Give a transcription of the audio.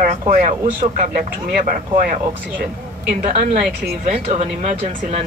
Barakoa ya uso kabla ya kutumia barakoa ya oxygen. In the unlikely event of an emergency landing.